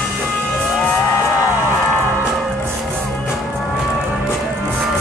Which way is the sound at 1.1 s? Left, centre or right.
Left.